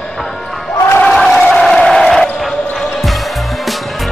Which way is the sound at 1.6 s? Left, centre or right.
Centre.